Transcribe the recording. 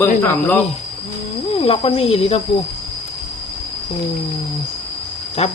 เบิ่งตามล็อก ล็อกมันมีอีหลีเนาะปู โอ้ จับ